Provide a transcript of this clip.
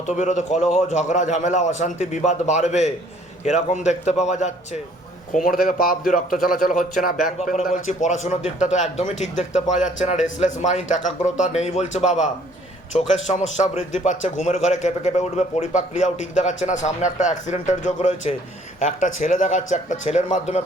মতবিরোধ, কলহ, ঝগড়া, ঝামেলা, অশান্তি, বিবাদ বাড়বে, এরকম দেখতে পাওয়া যাচ্ছে। কোমর থেকে পা অব্দি রক্ত চলাচল হচ্ছে না, ব্যাক পেন বলছি, পড়াশোনার দিকটা তো একদমই ঠিক দেখতে পাওয়া যাচ্ছে না, রেস্টলেস মাইন্ড, একাগ্রতা নেই বলছে বাবা। চোখের সমস্যা বৃদ্ধি পাচ্ছে, ঘুমের ঘরে কেঁপে কেঁপে উঠবে, পরিপাক ক্রিয়াও ঠিক দেখাচ্ছে না। সামনে একটা অ্যাক্সিডেন্টের যোগ রয়েছে, একটা ছেলে দেখাচ্ছে, একটা ছেলের মাধ্যমে।